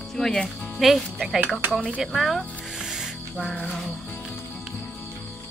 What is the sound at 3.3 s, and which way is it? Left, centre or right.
Speech, centre.